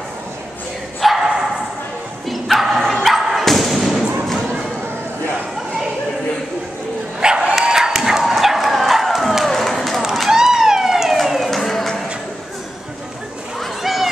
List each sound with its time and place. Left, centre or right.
1.0 s dog: centre
2.2 s bow-wow: centre
2.8 s dog: centre
3.4 s thump: centre
7.2 s crowd: centre
10.3 s a sound: centre
13.6 s a sound: centre